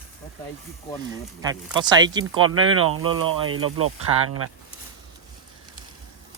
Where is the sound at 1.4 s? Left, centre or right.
Centre.